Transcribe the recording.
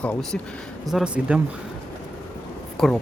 Хаусі. Зараз йдемо в Кроп.